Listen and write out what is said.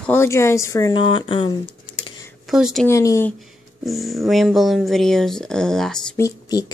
Apologize for not posting any Ramblin' videos last week.